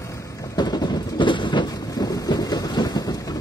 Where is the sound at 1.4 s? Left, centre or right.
Left.